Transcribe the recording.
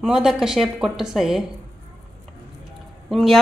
Modak shape ಕೊಟ್ಟರೆ ಸಹ ನಿಮ್ಗೆ.